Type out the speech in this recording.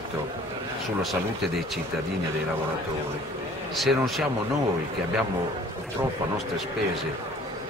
Sulla salute dei cittadini e dei lavoratori, se non siamo noi che abbiamo purtroppo a nostre spese.